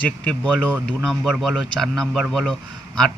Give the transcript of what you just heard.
Objective বলো, 2 নম্বর বলো, 4 নম্বর বলো, 8।